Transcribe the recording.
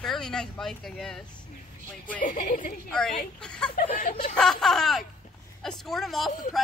Fairly nice bike, I guess. Wink, wink. All right. Jack! Escort him off the